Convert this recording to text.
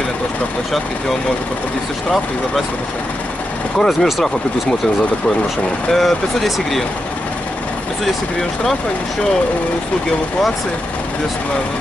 До штрафплощадки, где он может проплатить все штрафы и забрать свою машину. Какой размер штрафа предусмотрен за такое нарушение? 510 гривен. 510 гривен штрафа, еще услуги эвакуации, соответственно.